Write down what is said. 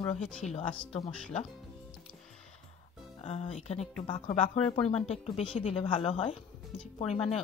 সংগ্রহে ছিল আস্ত মশলা। এখানে একটু বাখরের পরিমাণটা একটু বেশি দিলে ভালো হয়, যে পরিমাণে।